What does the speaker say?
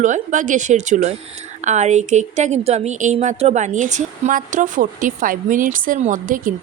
বা গ্যাসের চুলোয়। আর এই কেকটা কিন্তু আমি এইমাত্র বানিয়েছি, মাত্র 45 মিনিটসের মধ্যে কিন্তু।